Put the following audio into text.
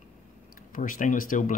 For a stainless steel blade.